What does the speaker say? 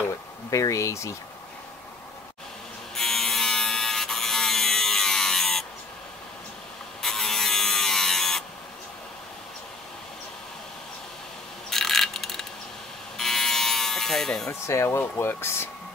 Do it. Very easy. Okay then, let's see how well it works.